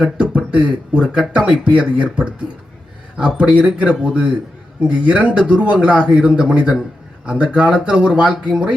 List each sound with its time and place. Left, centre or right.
0.2 s a man's voice: right